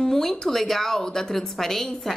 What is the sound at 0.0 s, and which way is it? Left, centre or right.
A woman's voice, centre.